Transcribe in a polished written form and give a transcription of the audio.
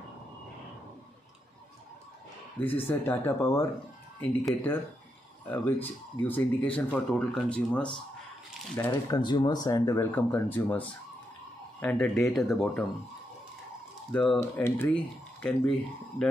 This is a Tatapower indicator which gives indication for total consumers, direct consumers and the welcome consumers, and the date at the bottom. The entry can be done.